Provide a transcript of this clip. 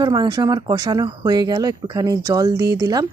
মাংস আমার কষানো হয়ে গেল, একটুখানি জল দিয়ে দিলাম।